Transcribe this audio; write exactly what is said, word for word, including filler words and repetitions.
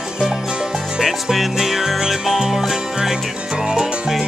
And spend the early morning drinking coffee.